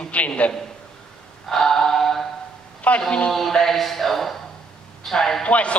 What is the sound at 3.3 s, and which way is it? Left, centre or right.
Speech, centre.